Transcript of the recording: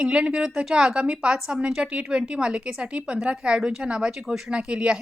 इंग्लंडविरुद्धच्या आगामी 5 सामन्यांच्या T20 मालिकेसाठी 15 खेळाडूंच्या नावाची घोषणा केली आहे.